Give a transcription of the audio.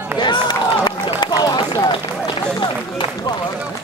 Yes! Power!